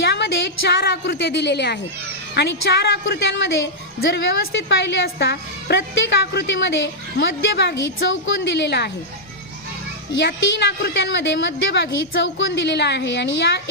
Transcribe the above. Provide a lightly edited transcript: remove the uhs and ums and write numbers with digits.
यामध्ये चार आकृत्या दिलेल्या आहेत आणि चार आकृत्यांमध्ये जर व्यवस्थित पाहिले असता प्रत्येक आकृतीमध्ये मध्यभागी चौकोन दिलेला आहे. या तीन आकृत्यांमध्ये मध्यभागी चौकोन दिलेला आहे आणि या.